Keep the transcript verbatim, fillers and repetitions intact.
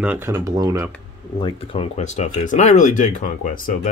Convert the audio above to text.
Not kind of blown up like the Conquest stuff is. And I really dig Conquest, so that.